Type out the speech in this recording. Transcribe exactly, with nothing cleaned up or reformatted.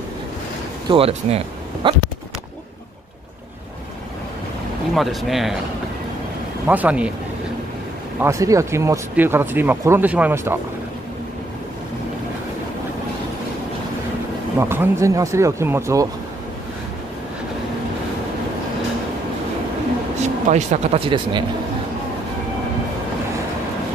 今日はですね、あ今ですね、まさに焦りは禁物っていう形で今転んでしまいました。まあ完全に焦りは禁物を失敗した形ですね。